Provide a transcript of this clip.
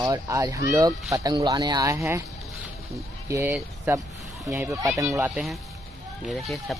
और आज हम लोग पतंग उड़ाने आए हैं। ये सब यहीं पे पतंग उड़ाते हैं। ये देखिए सब।